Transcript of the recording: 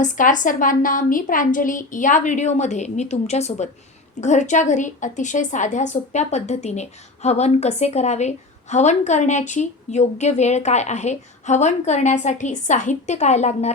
नमस्कार सर्वांना, मी प्रांजली. या व्हिडिओमध्ये मी तुमच्यासोबत घरच्या घरी अतिशय साध्या सोप्या पद्धतीने हवन कसे करावे, हवन करण्याची योग्य वेळ काय आहे, हवन करण्यासाठी साहित्य काय लागणार.